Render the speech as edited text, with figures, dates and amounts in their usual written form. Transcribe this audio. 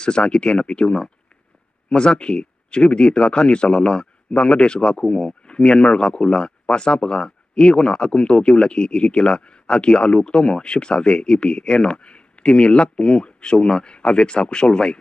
Sütsa kithe no pikeu no, Müzakhi 14 Tughakhani tsala lo Bangladesh ghakhu ngo Myanmar ghakhu lo pasa pagha ighono akumto keu lakhi ighikelo aki alu kutomo shipüsave ipi eno timi lakh 5 shou no aveküsa kusholuvai.